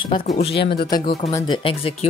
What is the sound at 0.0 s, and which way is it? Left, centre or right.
Speech, centre.